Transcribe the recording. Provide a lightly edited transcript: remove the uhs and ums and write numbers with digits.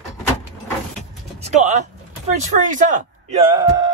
It's got a fridge freezer. Yeah!